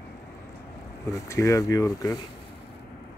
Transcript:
ஒரு clear view இருக்குது.